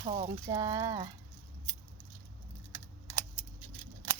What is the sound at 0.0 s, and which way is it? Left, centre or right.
Speech, right.